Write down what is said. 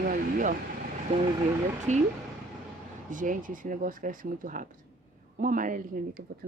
Ali, ó. Tem um verde aqui. Gente, esse negócio cresce muito rápido. Uma amarelinha ali que eu vou.